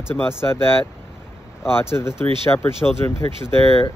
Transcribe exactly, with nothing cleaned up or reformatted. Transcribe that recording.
Fatima said that uh, to the three shepherd children pictured there.